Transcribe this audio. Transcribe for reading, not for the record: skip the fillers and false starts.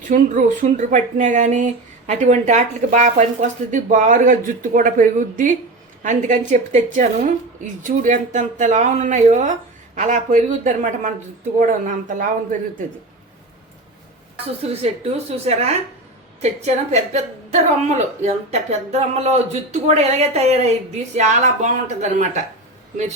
చుండ్రు పట్టినా కానీ అటువంటి వాటికి బాగా పనికి వస్తుంది. బారుగా జుట్టు కూడా పెరుగుద్ది. అందుకని చెప్పి తెచ్చాను. ఇది చూడు ఎంతెంత లావునున్నాయో అలా పెరుగుద్ది అనమాట. మన జుట్టు కూడా అంత లావును పెరుగుతుంది. సుసురు చెట్టు చూసారా, తెచ్చాను. పెద్ద పెద్ద రొమ్మలు, ఎంత పెద్ద రొమ్మలో జుట్టు కూడా ఇలాగే తయారయ్యిద్ది. చాలా బాగుంటుంది అనమాట. మీరు.